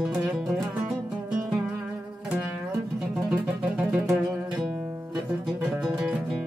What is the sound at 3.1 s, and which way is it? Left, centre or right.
Music, centre.